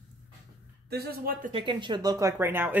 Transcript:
This is what the chicken should look like right now.